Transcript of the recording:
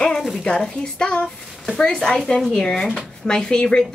And we got a few stuff. The first item here, my favorite.